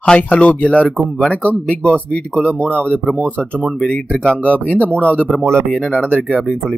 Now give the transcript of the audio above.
Hi hello எல்லாருக்கும் வணக்கம். Big pass வீட்டுக்குள்ள மூணாவது ப்ரமோ சற்று முன் வெளியிட்டிருக்காங்க. இந்த மூணாவது ப்ரமோல என்ன நடந்திருக்கு அப்படின்னு சொல்லி